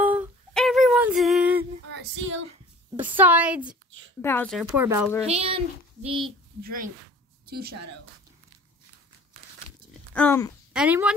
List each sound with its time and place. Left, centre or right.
0.0 s music: centre
2.0 s female singing: right
3.0 s a woman's voice: centre
4.2 s speech: centre
5.2 s speech: right
6.6 s a woman's voice: right
10.1 s speech: centre
10.7 s speech: centre